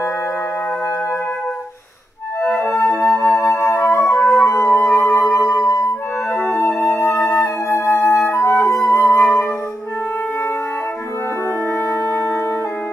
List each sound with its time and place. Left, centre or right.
2.6 s music: left
4.2 s music: left
5.3 s music: left
6.8 s music: left
7.4 s music: left
11.9 s music: left